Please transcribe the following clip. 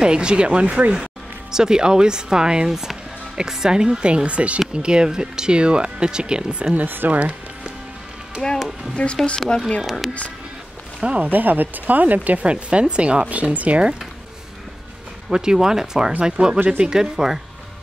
Eggs, you get one free. Sophie always finds exciting things that she can give to the chickens in this store. Well, they're supposed to love mealworms. Oh, they have a ton of different fencing options here. What do you want it for? Like, what would it be good for?